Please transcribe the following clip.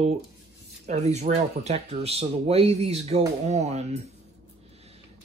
Are these rail protectors. So the way these go on